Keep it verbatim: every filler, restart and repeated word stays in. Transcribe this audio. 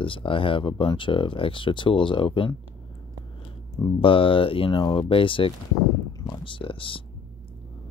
I have a bunch of extra tools open, but you know, basic, what's this?